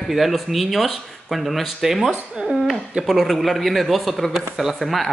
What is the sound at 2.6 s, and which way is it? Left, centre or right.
A man's voice, centre.